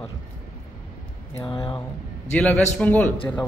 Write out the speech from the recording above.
यहाँ आया हूँ। जिला वेस्ट बंगाल। जिला।